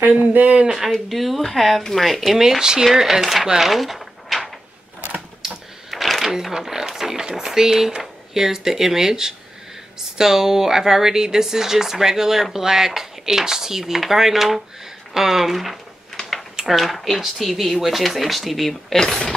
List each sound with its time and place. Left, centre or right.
0.2 s speech: right
1.0 s speech: centre
2.6 s speech: centre
3.5 s a sound: centre
6.4 s speech: centre